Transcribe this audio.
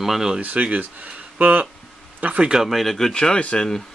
Money on these figures. But I think I made a good choice, and